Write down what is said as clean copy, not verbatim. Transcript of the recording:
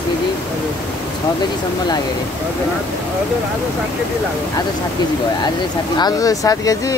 KG 6 केजीसम्म लाग्यो अरे। हजुर, आज 7 केजी लाग्यो। आज 7 केजी भयो। आज चाहिँ 7 केजी। आज चाहिँ 7 केजी।